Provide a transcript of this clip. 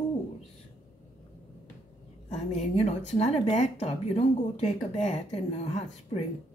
Pools. I mean, you know, it's not a bathtub. You don't go take a bath in a hot spring.